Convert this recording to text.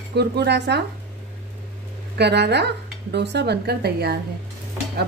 कुरकुरा सा करारा डोसा बनकर तैयार है। अब।